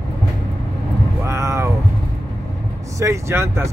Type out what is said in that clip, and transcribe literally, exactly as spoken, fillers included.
Wow. Seis llantas.